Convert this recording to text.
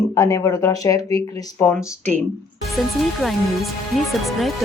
અને વડોદરા શહેર quick response team. સનસની crime news ને સબસ્ક્રાઇબ.